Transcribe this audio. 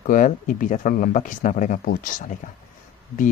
Equal, ये beta थोड़ा लंबा खींचना पड़ेगा, पूछ साले का। B।